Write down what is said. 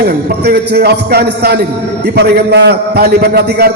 പ്രത്യേകിച്ച് അഫ്ഗാനിസ്ഥാനിൽ ഈ പറയുന്ന താലിബാൻ അധികാര.